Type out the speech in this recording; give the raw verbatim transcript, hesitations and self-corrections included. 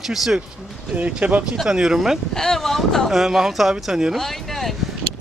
Kimse yok. E, kebapçıyı tanıyorum ben. He, Mahmut abi. E, Mahmut abi tanıyorum. Aynen.